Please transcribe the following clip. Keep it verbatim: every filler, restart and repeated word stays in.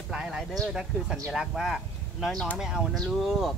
หลายหลายเด้อนั่นคือสัญลักษณ์ว่าน้อยๆไม่เอานะลูก